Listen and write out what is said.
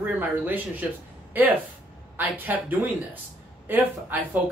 Career, my relationships, if I kept doing this, if I focused.